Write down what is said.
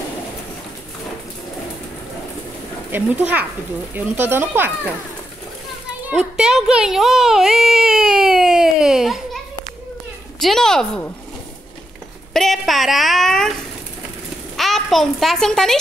É muito rápido, eu não tô dando conta. O teu ganhou! Ê! De novo. Preparar. Apontar. Você não tá nem